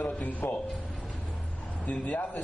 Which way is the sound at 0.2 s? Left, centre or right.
Left.